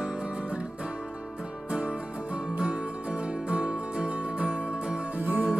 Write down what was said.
You.